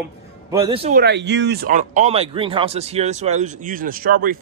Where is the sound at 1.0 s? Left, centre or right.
Right.